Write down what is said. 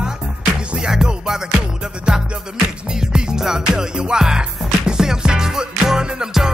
You see, I go by the code of the doctor of the mix. And these reasons I'll tell you why. You see, I'm 6'1" and I'm